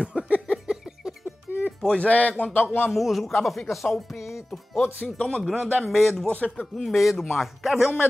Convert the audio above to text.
Pois é, quando toca uma música, o caba fica só o pito. Outro sintoma grande é medo. Você fica com medo, macho. Quer ver um medo?